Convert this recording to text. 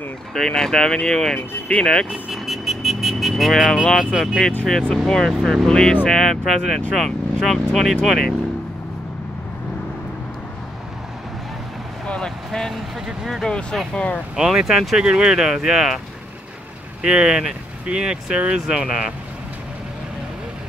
39th Avenue in Phoenix, where we have lots of patriot support for police and President Trump. Trump 2020. Got like 10 triggered weirdos so far. Only 10 triggered weirdos, yeah. Here in Phoenix, Arizona.